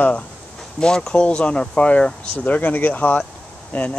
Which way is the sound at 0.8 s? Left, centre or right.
Centre.